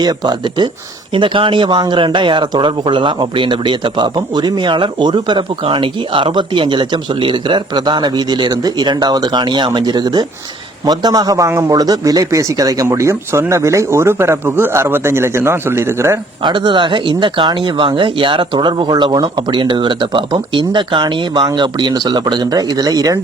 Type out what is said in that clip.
பார்த்துட்டு இந்த காணியை வாங்குறேன்டா யாரை தொடர்பு கொள்ளலாம் அப்படின்ற விடயத்தை பார்ப்போம். உரிமையாளர் ஒரு பிறப்பு காணிக்கு 65 லட்சம் சொல்லியிருக்கிறார். பிரதான வீதியிலிருந்து இரண்டாவது காணியாக அமைஞ்சிருக்குது. மொத்தமாக வாங்கும் பொழுது விலை பேசி கதைக்க முடியும். சொன்ன விலை ஒரு பிறப்புக்கு 65 லட்சம் தான் சொல்லியிருக்கிறார். அடுத்ததாக இந்த காணியை வாங்க யாரை தொடர்பு கொள்ள வேணும் அப்படின்ற விவரத்தை பார்ப்போம். இந்த காணியை வாங்க அப்படின்னு சொல்லப்படுகின்ற இதுல 2